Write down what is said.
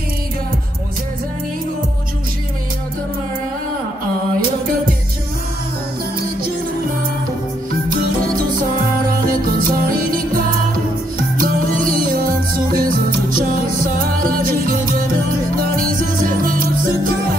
네가 온 세상이고 중심이었단 말야. 역겹겠지만 날 잊지는 마. 그래도 사랑했던 사이니까. 너의 기억 속에서조차 사라지게 되면 난 이 세상에 없을 거야.